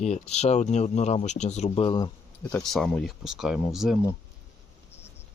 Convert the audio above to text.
І ще одні однорамочні зробили. І так само їх пускаємо в зиму.